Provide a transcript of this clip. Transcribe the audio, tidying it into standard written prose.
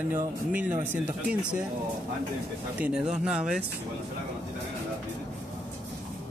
Año 1915, tiene dos naves.